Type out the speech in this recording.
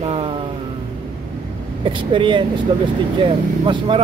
Na experience is the best teacher. Mas marami.